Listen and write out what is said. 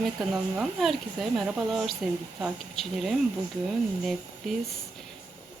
Kanalından herkese merhabalar sevgili takipçilerim. Bugün nefis